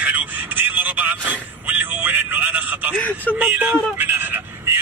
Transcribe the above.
حلو كثير مرة بعمله، واللي هو انه أنا خطفت ميلا من أهلها.